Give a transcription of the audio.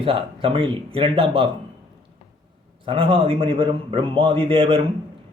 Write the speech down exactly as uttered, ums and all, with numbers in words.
தமிழில் இரண்டாம் பாகம். சனகாதிமுனிவரும் பிரம்மாதி தேவரும்.